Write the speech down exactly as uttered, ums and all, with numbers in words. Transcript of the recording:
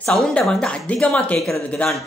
சவுண்டை வந்து அதிகமாக கேட்கறதுக்கு தான்.